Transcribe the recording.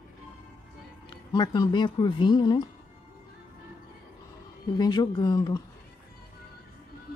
Marcando bem a curvinha, né? E vem jogando.